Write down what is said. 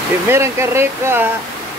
Y miren qué rico.